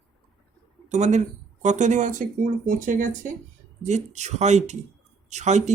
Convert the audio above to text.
তোমাদের কত দেওয়া আছে? কুল পচে গেছে যে 6টি।